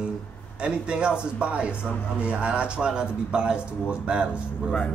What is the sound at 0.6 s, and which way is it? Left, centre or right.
A man's voice, centre.